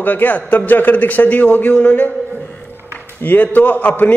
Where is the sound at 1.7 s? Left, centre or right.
Left.